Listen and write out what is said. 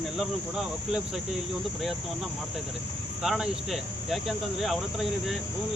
ಎಲ್ಲರನ್ನೂ ಕೂಡ ಒಕ್ಕಲೆಬ್ಸಕ್ಕೆ ಇಲ್ಲಿ ಒಂದು ಪ್ರಯತ್ನವನ್ನು ಮಾಡ್ತಾ ಇದ್ದಾರೆ. ಕಾರಣ ಇಷ್ಟೇ, ಯಾಕೆ ಅಂತಂದರೆ ಅವ್ರ ಹತ್ರ ಏನಿದೆ ಭೂಮಿ.